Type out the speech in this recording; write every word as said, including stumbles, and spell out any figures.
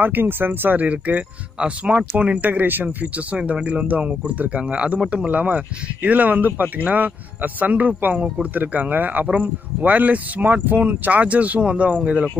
Parking sensor இருக்குது. Smart phone integration ஃபீச்சர்ஸும் இந்த வண்டியில் வந்து அவங்க கொடுத்துருக்காங்க. அது மட்டும் இல்லாமல் இதில் வந்து பார்த்திங்கன்னா சன்ரூப் அவங்க கொடுத்துருக்காங்க. அப்புறம் wireless smart phone சார்ஜர்ஸும் வந்து அவங்க இதில்.